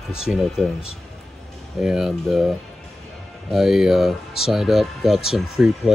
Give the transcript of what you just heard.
Casino things. And I signed up, got some free play.